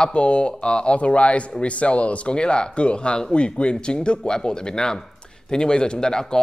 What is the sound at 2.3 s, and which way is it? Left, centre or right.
Speech, left.